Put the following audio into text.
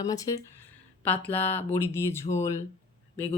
মাছের পাতলা বড়ি দিয়ে ঝোল, বেগুন।